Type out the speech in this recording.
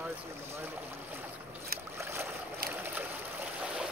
You in the name of the Lord Jesus Christ.